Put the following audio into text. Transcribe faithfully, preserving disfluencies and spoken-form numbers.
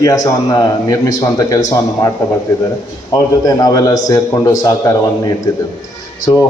ಇತಿಹಾಸವನ್ನು ನಿರ್ಮಿಸುವಂಥ ಕೆಲಸವನ್ನು ಮಾಡ್ತಾ ಬರ್ತಿದ್ದಾರೆ. ಅವ್ರ ಜೊತೆ ನಾವೆಲ್ಲ ಸೇರಿಕೊಂಡು ಸಹಕಾರವನ್ನು ನೀಡ್ತಿದ್ದೇವೆ. ಸೊ.